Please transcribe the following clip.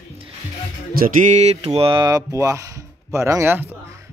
Jadi dua buah barang ya.